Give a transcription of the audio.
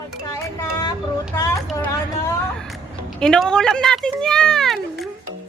Pagkain na, prutas or ano. Inuulam natin yan.